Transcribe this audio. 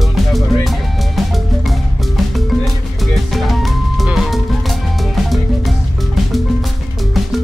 Don't have a radio call, then if you get stuck, you won't make it.